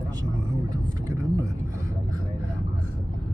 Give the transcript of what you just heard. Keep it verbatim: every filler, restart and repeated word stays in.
Somehow we'd have to get in there.